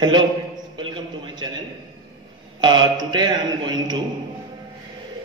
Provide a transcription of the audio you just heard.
Hello friends, welcome to my channel. Today I am going to